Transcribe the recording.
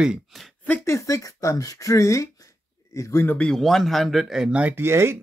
66 times 3 is going to be 198.